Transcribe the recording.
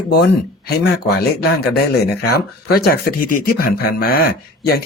บนให้มากกว่าเลขล่างกันได้เลยนะครับ เพราะจากสถิติที่ผ่านๆมาอย่าง